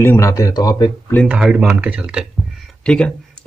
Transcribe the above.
Building बनाते हैं तो आप एक प्लिंथ हाइट मान के चलते हैं, ठीक है।